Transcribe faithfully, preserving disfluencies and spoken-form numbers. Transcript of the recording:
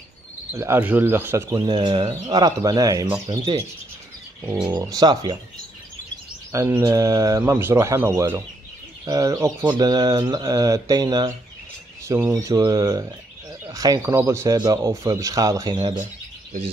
الارجل خصها تكون رطبه ناعمة، فهمتي، وصافيه، ان ما مجروحة ما والو. Ook voor de tenen, ze moeten geen knobbels hebben of beschadiging hebben. Dat is.